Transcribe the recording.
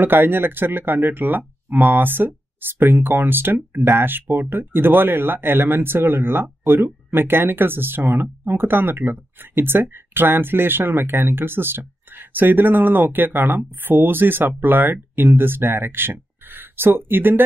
നമ്മൾ കഴിഞ്ഞ ലെക്ചറിൽ കണ്ടിട്ടുള്ള mass, spring constant, dashpot ഇതുപോലെയുള്ള എലമെന്റ്സുകളുള്ള ഒരു മെക്കാനിക്കൽ സിസ്റ്റമാണ് നമുക്ക് തന്നിട്ടുള്ളത്. It's a translational mechanical system. So ഇതിൽ നിങ്ങൾ നോക്കിയാൽ കാണാം force is applied in this direction. So ഇതിന്റെ